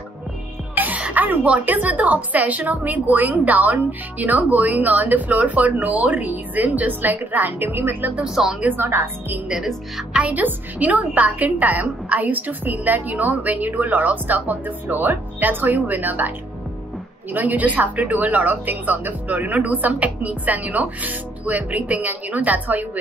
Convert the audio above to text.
And what is with the obsession of me going down, you know, going on the floor for no reason, just like randomly? Matlab, the song is not asking. There is, I just, you know, back in time, I used to feel that, you know, when you do a lot of stuff on the floor, that's how you win a battle. You know, you just have to do a lot of things on the floor, you know, do some techniques and, you know, do everything, and, you know, that's how you win.